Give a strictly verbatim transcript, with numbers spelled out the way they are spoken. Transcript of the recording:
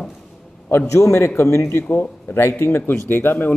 और जो मेरे कम्युनिटी को राइटिंग में कुछ देगा, मैं।